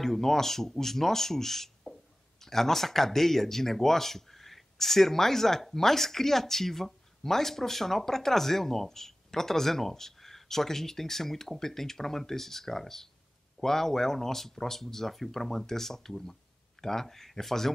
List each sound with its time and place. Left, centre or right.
0.0 s speech: centre